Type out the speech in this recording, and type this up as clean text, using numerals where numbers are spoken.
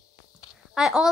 I